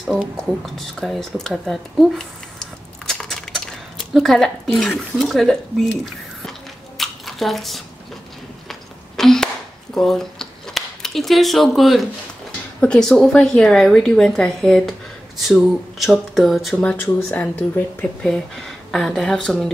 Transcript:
All cooked, guys. Look at that. Oof. Look at that beef. Look at that beef. That's God. It tastes so good. Okay, so over here I already went ahead to chop the tomatoes and the red pepper, and I have some in the